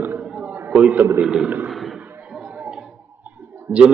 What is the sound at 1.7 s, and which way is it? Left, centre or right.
Fireworks, centre.